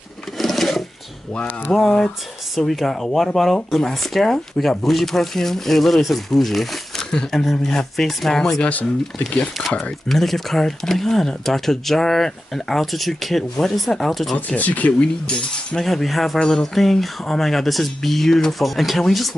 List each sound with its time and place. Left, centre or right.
0.4 s rub: centre
1.3 s speech: left
1.8 s speech: centre
10.0 s speech: centre
14.3 s speech: left
15.2 s speech: centre
15.8 s speech: centre